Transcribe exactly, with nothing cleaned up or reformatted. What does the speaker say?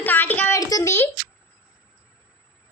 కాటిక పెడుతుంది.